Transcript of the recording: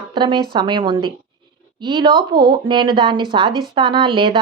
మాత్రమే సమయం ఉంది. ఈలోపు నేను దాన్ని సాధిస్తానా లేదా?